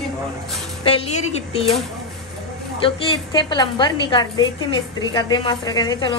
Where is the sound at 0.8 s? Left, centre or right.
Left.